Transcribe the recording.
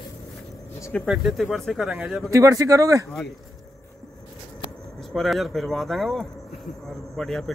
इसकी पेटी तिबर से करेंगे जब। तिबरसी करोगे? हाँ जी। इस पर हजार फिरवा देंगे वो और बढ़िया।